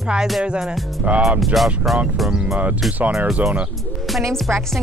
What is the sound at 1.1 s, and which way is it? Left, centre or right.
Speech, right.